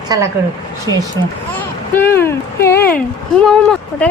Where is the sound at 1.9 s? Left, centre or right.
Centre.